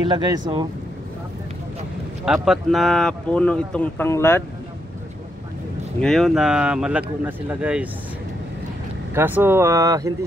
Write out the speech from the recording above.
Sila guys, oh. Apat na puno itong tanglad. Ngayon na malago na sila guys. Kaso hindi